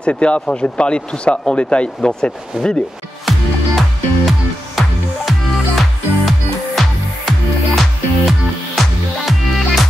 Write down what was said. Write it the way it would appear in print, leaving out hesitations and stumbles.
Enfin, je vais te parler de tout ça en détail dans cette vidéo.